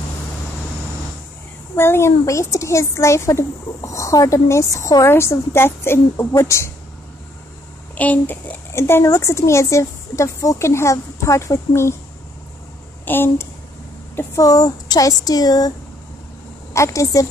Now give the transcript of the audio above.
William wasted his life for the horrendous horrors of death in wood. And then looks at me as if the fool can have part with me. And the fool tries to act as if